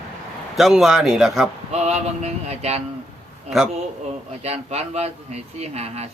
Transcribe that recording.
จังหวะนี่แหละครับ เพราะว่าบางหนึ่งอาจารย์ ครับ อาจารย์ฝันว่าให้4 5 5